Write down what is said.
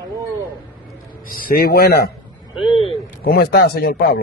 Sí, buena. Sí. ¿Cómo está, señor Pablo?